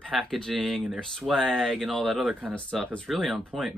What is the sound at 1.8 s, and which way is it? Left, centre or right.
Speech, centre.